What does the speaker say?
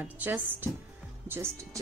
Just.